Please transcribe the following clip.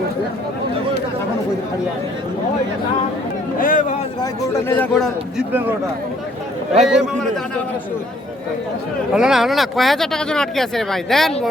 ভাই গরুটা নিয়ে যা, গরুটা জিতবে গরুটা। হলো না, হলো না। কয় হাজার টাকার জন্য আটকে আছে রে ভাই? দেন।